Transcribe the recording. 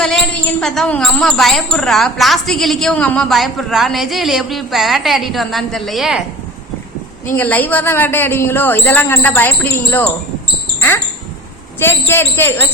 விளையாடுவீங்கன்னு பார்த்தா உங்க அம்மா பயப்படுறா. பிளாஸ்டிக் எலிக்கே உங்க அம்மா பயப்படுறா. நிஜ எலி எப்படி இப்ப வேட்டையாடிட்டு வந்தான்னு தெரியலையே. நீங்க லைவா தான் வேட்டையாடுவீங்களோ? இதெல்லாம் கண்டா பயப்படுவீங்களோ? ஆ, சரி சரி சரி.